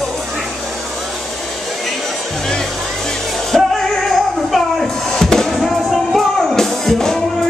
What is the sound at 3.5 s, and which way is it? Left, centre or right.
Music, centre.